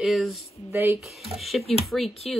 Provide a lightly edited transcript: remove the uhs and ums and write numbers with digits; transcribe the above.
Is they ship you free cubes.